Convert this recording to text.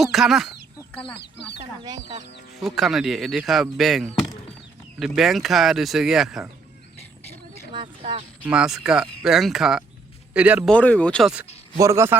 খানা খানা দিয়ে এটি খা ব্যাং, এটি ব্যাং খা, আর হচ্ছে গিয়া খা মাছ খা, ব্যাং খা। এটি আর বড় হইব বুঝছস, বড় গাছ।